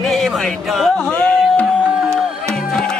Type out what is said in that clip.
भई।